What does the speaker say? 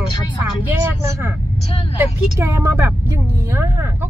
สามแยกนะคะ แต่พี่แกมาแบบอย่างนี้ค่ะก็